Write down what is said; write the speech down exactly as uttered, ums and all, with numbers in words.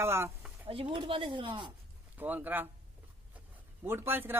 अजी boot polish करा। कौन करा? बूट पालिश करा।